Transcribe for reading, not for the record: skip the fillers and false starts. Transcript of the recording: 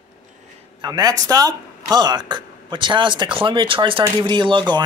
Now next up, Hook, which has the Columbia TriStar DVD logo.